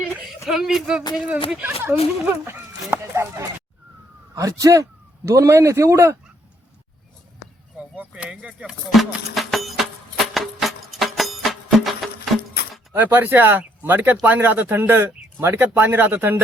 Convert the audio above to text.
Mummy, mummy, mummy, mummy, mummy. अर्चे, 2 महिन्यात एवढं? अय परश्या, मडक्यात पाणी राहतं थंड, मडक्यात पाणी राहतं थंड.